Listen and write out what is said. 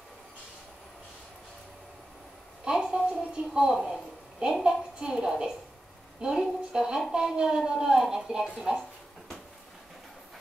改札口方面連絡通路です。乗り口と反対側のドアが開きます。